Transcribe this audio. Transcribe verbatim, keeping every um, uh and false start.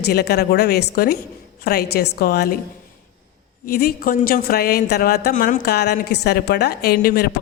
జీలకర్ర కూడా వేసుకొని ఫ్రై చేసుకోవాలి. ఇది కొంచెం ఫ్రై అయిన తర్వాత మనం కారానికి సరిపడా ఎండుమిరప.